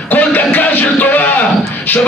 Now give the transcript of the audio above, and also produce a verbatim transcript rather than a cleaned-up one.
כל דקה של תורה.